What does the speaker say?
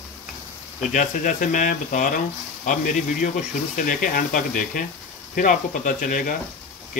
तो जैसे जैसे मैं बता रहा हूँ, आप मेरी वीडियो को शुरू से लेके एंड तक देखें, फिर आपको पता चलेगा। कि।